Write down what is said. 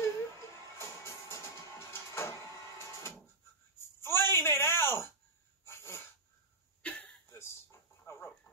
Flame in hell! This. Oh, rope.